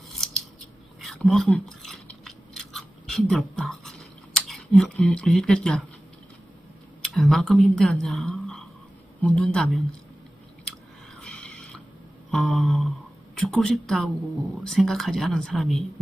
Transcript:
그만큼 힘들었다. 20대 때 얼만큼 힘들었냐 묻는다면, 죽고 싶다고 생각하지 않은 사람이.